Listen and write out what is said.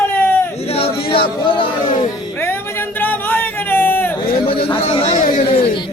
പ്രേമചന്ദ്ര നായകനെ.